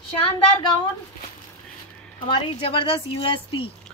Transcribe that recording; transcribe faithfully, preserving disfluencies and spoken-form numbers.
शानदार गाउन, हमारी जबरदस्त U S P.